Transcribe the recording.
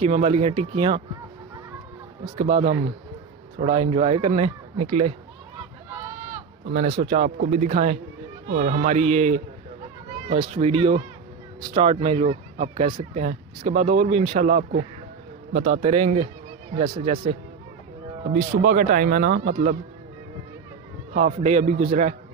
कीमा वाली टिक्कियाँ। उसके बाद हम थोड़ा एंजॉय करने निकले, तो मैंने सोचा आपको भी दिखाएं। और हमारी ये first video start में जो आप कह सकते हैं, इसके बाद और भी इंशाल्लाह आपको बताते रहेंगे जैसे जैसे। अभी सुबह का टाइम है ना, मतलब हाफ डे अभी गुजरा है।